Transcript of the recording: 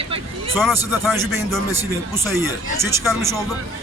Sonrasında Tanju Bey'in dönmesiyle bu sayıyı 3'e çıkarmış olduk.